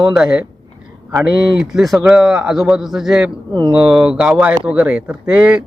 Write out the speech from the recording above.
नोंद आहे आणि इथली सगळं आजूबाजूचं जे गावं आहेत वगैरे, तर ते.